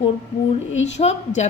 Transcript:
কর্পূর এইসব।